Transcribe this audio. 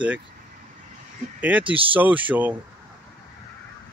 Antisocial.